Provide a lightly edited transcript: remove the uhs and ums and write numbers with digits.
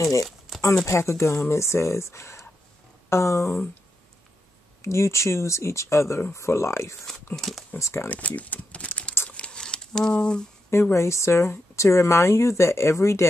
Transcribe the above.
And on the pack of gum, it says, you choose each other for life. That's kind of cute. Eraser to remind you that every day.